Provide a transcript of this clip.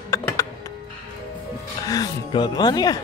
Gawat banget ya.